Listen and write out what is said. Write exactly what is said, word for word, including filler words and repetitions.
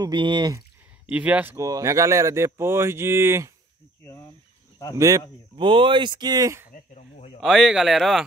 Surubim e ver as costas. Né, galera, depois de... Depois que... Olha aí, galera, ó.